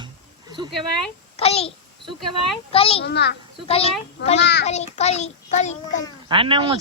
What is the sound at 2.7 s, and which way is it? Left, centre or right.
Speech, centre.